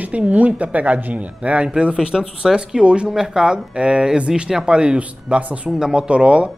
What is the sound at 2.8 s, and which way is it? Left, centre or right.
Speech, right.